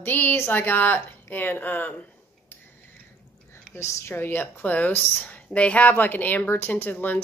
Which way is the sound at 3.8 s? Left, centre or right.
Left.